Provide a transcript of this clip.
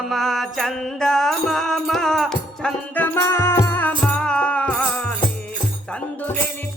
చందమామ చందమామ సందులేని.